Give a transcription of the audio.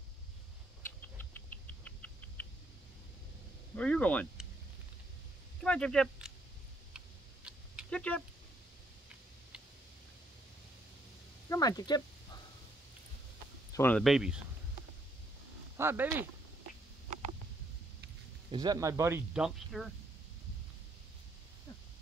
Where are you going? Come on, Chip Chip. Chip Chip. Come on, Chip Chip. It's one of the babies. Hi, baby. Is that my buddy Dumpster?